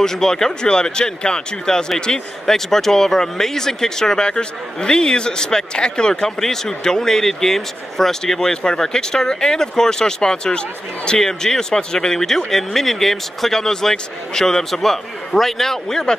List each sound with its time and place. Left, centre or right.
0.0 s speech: centre